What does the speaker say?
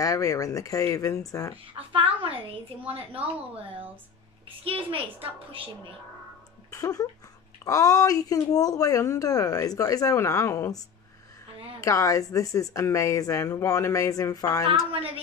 Area in the cave, isn't it? I found one of these in one at Normal World. Excuse me, stop pushing me. Oh, you can go all the way under. He's got his own house. I know. Guys, this is amazing. What an amazing find. I found one of